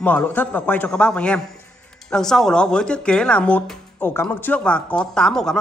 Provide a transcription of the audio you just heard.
Mở nội thất và quay cho các bác và anh em. Đằng sau của nó với thiết kế là một ổ cắm đằng trước và có 8 ổ cắm.